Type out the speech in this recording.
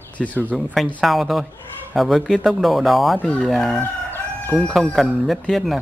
Chỉ sử dụng phanh sau thôi. Với cái tốc độ đó thì cũng không cần nhất thiết là.